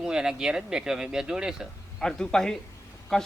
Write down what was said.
હું એના ઘેર જ બેઠો, અમે બે જોડે છે. અડધું પાછી.